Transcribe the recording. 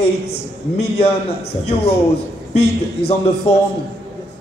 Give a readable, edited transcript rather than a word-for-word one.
8 million euros. Bid is on the phone.